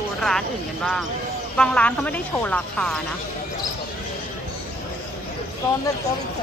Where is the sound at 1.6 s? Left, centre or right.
Centre.